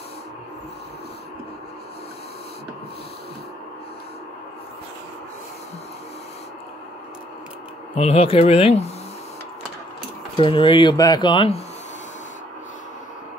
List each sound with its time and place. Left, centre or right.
7.9 s speech: left
10.3 s speech: centre